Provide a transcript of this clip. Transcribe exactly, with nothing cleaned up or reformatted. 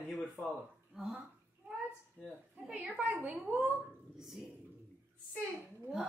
And he would follow. Uh-huh. What? Yeah. Pepe, you're bilingual? Sí. Sí.